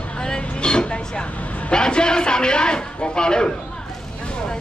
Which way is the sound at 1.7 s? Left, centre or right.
Left.